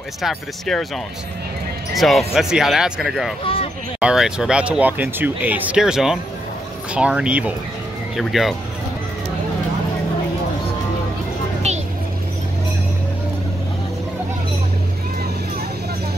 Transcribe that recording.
It's time for the scare zones. So let's see how that's gonna go. All right, so we're about to walk into a scare zone, CarnEvil. Here we go.